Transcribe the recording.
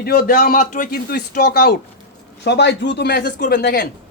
Video দেওয়া মাত্রই কিন্তু স্টক আউট, সবাই দ্রুত মেসেজ করবেন। দেখেন।